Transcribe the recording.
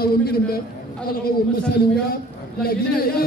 Won birin bɛ, Ala xa won masali wuya. Laginɛ ya.